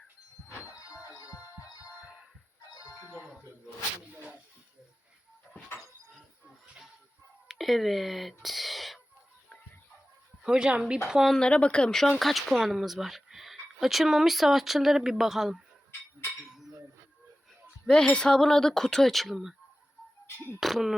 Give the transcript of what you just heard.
Evet. Hocam bir puanlara bakalım. Şu an kaç puanımız var? Açılmamış savaşçılara bir bakalım. Ve hesabın adı kutu açılımı.